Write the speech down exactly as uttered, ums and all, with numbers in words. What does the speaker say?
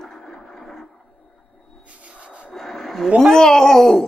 What? Whoa!